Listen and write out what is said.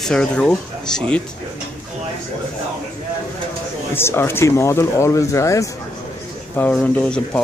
Third row seat. It's RT model, all-wheel drive, power windows and power.